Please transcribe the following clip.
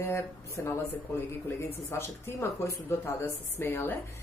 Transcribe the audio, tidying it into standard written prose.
Se nalaze kolege i koleginice iz vašeg tima koje su do tada se smejale.